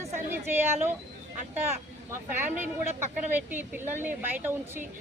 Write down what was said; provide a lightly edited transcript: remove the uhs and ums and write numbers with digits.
Service చేయాలో అంత మా ఫ్యామిలీని కూడా పక్కన పెట్టి పిల్లల్ని బయట ఉంచి.